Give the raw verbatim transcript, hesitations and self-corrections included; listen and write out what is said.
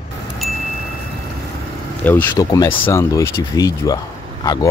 Eu estou começando este vídeo agora.